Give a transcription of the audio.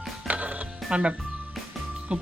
มันแบบ